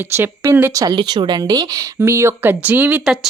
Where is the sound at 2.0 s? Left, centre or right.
Right.